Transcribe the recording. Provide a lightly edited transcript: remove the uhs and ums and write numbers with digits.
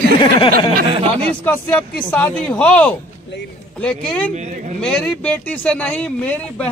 मनीष कश्यप की शादी हो, लेकिन मेरी बेटी से नहीं, मेरी बहन।